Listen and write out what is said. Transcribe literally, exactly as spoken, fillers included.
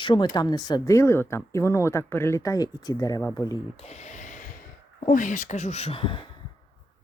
Що ми там не садили, отам, і воно отак перелітає, і ті дерева боліють. Ой, я ж кажу, що.